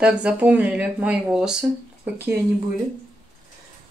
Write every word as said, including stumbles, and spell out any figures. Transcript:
Так, запомнили мои волосы, какие они были.